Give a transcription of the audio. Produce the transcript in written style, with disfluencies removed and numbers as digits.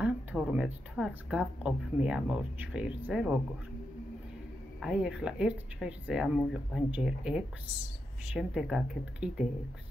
ამ 12 თვალს გავყოფ მე ამ ორ ჩხირზე, როგორ? აი ეხლა ერთ ჩხირზე ამოვიყვან ჯერ 6-ს, შემდეგ აქეთ კიდე 6-ს.